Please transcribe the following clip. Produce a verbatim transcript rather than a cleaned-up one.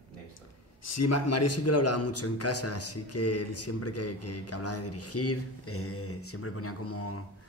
De esto. Sí, Mario sí que lo hablaba mucho en casa, así que él siempre que, que, que hablaba de dirigir, eh, siempre ponía como.